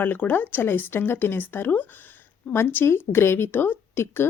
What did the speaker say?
వాళ్ళు కూడా చాలా ఇష్టంగా తినేస్తారు. మంచి గ్రేవీతో థిక్.